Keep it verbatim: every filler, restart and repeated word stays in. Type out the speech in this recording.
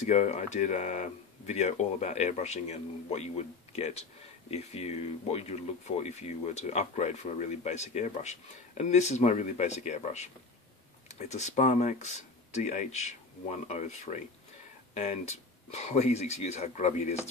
Ago I did a video all about airbrushing and what you would get if you, what you would look for if you were to upgrade from a really basic airbrush. And this is my really basic airbrush. It's a Sparmax D H one oh three, and please excuse how grubby it is. It's